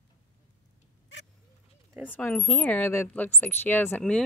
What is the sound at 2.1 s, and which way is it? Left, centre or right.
Speech, centre.